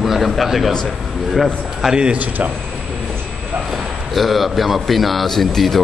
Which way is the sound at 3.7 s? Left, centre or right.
Centre.